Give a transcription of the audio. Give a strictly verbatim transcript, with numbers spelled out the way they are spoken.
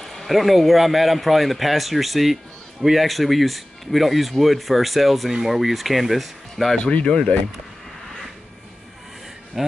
I don't know where I'm at. I'm probably in the passenger seat. We actually, we use, we don't use wood for our sails anymore. We use canvas. Knives, what are you doing today?